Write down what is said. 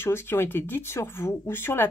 Choses qui ont été dites sur vous ou sur la